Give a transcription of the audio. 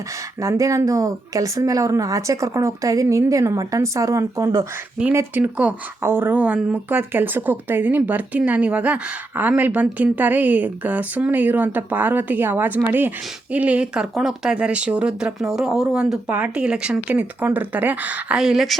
ನಂದೇ ನಂದು ಕೆಲಸದ ಮೇಲೆ ಅವ್ರನ್ನ ಆಚೆ ಕರ್ಕೊಂಡು ಹೋಗ್ತಾ ಇದ್ದೀನಿ, ನಿಂದೇನು ಮಟನ್ ಸಾರು ಅಂದ್ಕೊಂಡು ನೀನೇ ತಿನ್ಕೋ, ಅವರು ಒಂದು ಮುಖ್ಯವಾದ ಕೆಲ್ಸಕ್ಕೆ ಹೋಗ್ತಾ ಇದ್ದೀನಿ, ಬರ್ತೀನಿ ನಾನು ಇವಾಗ, ಆಮೇಲೆ ಬಂದು ತಿಂತಾರೆ, ಈಗ ಸುಮ್ಮನೆ ಇರು ಅಂತ ಪಾರ್ವತಿಗೆ ಆವಾಜ್ ಮಾಡಿ ಇಲ್ಲಿ ಕರ್ಕೊಂಡು ಹೋಗ್ತಾ ಇದ್ದಾರೆ ಶಿವರುದ್ರಪ್ಪನವರು. ಅವರು ಒಂದು ಪಾರ್ಟಿ ಎಲೆಕ್ಷನ್ಗೆ ನಿಂತ್ಕೊಂಡಿರ್ತಾರೆ. ಆ ಎಲೆಕ್ಷನ್.